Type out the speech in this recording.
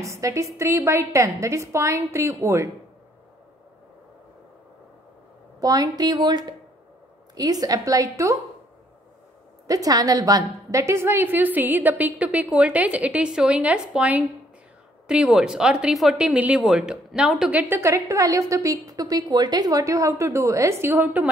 That is 3 by 10, that is 0.3 volt. 0.3 volt is applied to the channel 1. That is why if you see the peak to peak voltage, it is showing as 0.3 volts or 340 millivolt. Now to get the correct value of the peak to peak voltage, what you have to do is you have to